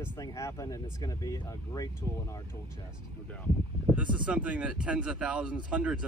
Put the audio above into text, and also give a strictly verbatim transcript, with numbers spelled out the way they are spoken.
This thing happen, and it's gonna be a great tool in our tool chest. No doubt. This is something that tens of thousands, hundreds of